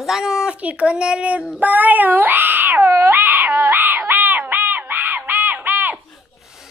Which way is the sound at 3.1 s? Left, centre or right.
Right.